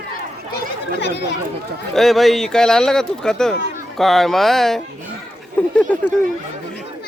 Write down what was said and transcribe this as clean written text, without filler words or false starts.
ए बाई, काय आणलं का तूच खात काय माय?